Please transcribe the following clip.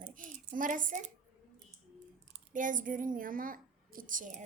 Numarası biraz görünmüyor ama 2.